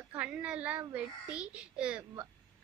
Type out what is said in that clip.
கண்ணெல்லாம் வெட்டி.